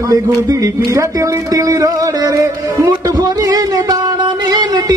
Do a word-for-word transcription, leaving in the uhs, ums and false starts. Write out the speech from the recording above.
गुदड़ी पीरा Tilly Tilly रोड़े रे मुठ फोरी ने दाना नीन।